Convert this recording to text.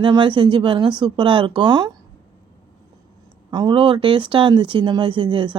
இந்த மாதிரி செஞ்சு பாருங்கள், சூப்பராக இருக்கும். அவ்வளோ ஒரு டேஸ்ட்டாக இருந்துச்சு இந்த மாதிரி செஞ்சு.